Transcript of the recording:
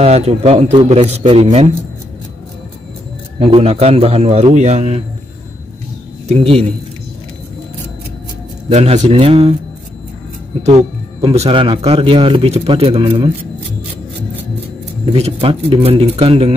Kita coba untuk bereksperimen menggunakan bahan waru yang tinggi ini, dan hasilnya untuk pembesaran akar dia lebih cepat ya teman-teman, lebih cepat dibandingkan